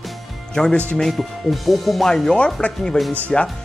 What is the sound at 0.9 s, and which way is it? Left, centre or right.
Speech, centre.